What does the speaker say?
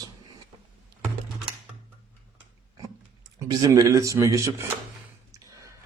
Bizimle iletişime geçip.